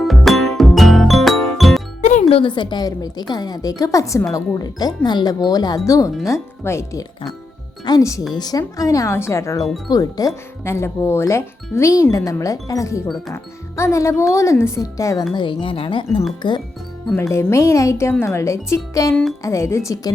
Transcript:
ഇത് രണ്ടും ഒന്ന് സെറ്റായി വരുമ്പോഴത്തേക്ക് അതിനകത്തേക്ക് പച്ചമുളക് കൂടിയിട്ട് നല്ലപോലെ അതും ഒന്ന് വഴറ്റിയെടുക്കണം. അതിന് ശേഷം അതിനാവശ്യമായിട്ടുള്ള ഉപ്പ് ഇട്ട് നല്ലപോലെ വീണ്ടും നമ്മൾ ഇളക്കി കൊടുക്കണം. അത് നല്ലപോലെ ഒന്ന് സെറ്റായി വന്നു കഴിഞ്ഞാലാണ് നമുക്ക് നമ്മളുടെ മെയിൻ ഐറ്റം നമ്മളുടെ ചിക്കൻ, അതായത് ചിക്കൻ.